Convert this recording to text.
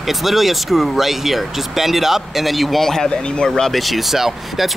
It's literally a screw right here. Just bend it up and then you won't have any more rub issues. So that's